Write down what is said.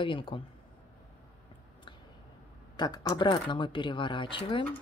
Половинку. Так, обратно мы переворачиваем.